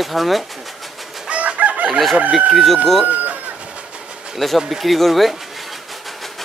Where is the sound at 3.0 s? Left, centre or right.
Right.